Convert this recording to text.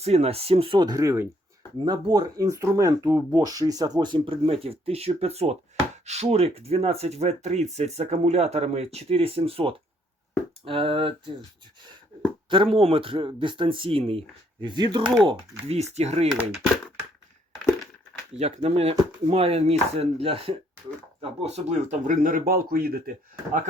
Сина 700 гривень. Набор інструменту Bosch 68 предметів 1500. Шурик 12В30 з акумуляторами 4700. Термометр дистанційний. Відро 200 гривень. Як на мене, має місце для, або особливо там на рибалку їдете. А